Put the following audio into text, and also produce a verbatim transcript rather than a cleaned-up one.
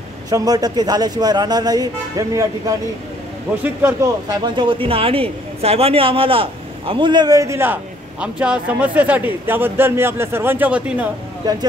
शंभर टक्के झाल्याशिवाय राहणार नाही, हे मी या ठिकाणी घोषित करतो साहेबांच्या वतीनं. आणि साहेबांनी आम्हाला अमूल्य वेळ दिला आमच्या समस्येसाठी, त्याबद्दल मी आपल्या सर्वांच्या वतीनं त्यांचे.